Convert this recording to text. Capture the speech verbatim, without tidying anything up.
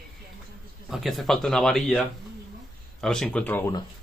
Aquí hace falta una varilla. A ver si encuentro alguna.